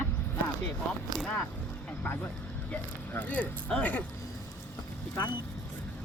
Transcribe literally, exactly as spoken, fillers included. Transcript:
อ่าโอเคพร้อมสีหน้าแหกปากด้วยเย้ เออ อีกครั้ง